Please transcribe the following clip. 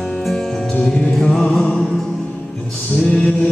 Until you come and sit.